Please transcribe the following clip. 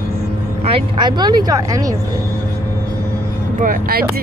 I barely got any of it. But I did.